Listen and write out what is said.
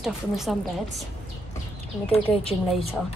Stuff on the sunbeds. I'm gonna go gym later.